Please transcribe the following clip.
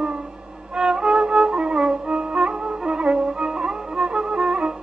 (no speech)